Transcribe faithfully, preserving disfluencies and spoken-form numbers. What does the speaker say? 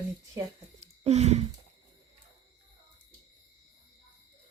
নিচ্ছি এক হাতে।